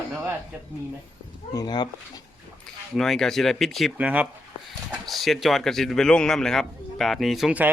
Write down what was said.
นะว่าจะมีไหม นี่นะครับ น้อยก็สิได้ปิดคลิปนะครับ เสียจอดก็สิไปลงน้ำเลยครับบาทนี้สงสัย